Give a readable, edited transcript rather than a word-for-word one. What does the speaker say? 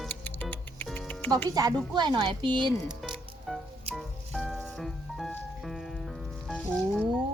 บอกพี่จ๋าดูกล้วยหน่อยปิน โอ้